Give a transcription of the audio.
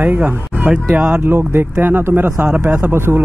भाई का। बट यार लोग देखते हैं ना तो मेरा सारा पैसा वसूल।